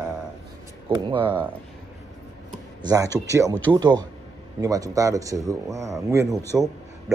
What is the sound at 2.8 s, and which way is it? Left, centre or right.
A man's voice, centre.